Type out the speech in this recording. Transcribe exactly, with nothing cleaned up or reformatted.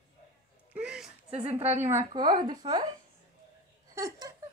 Vocês entraram em um acordo, foi?